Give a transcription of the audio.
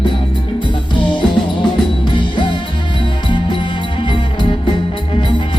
ละคร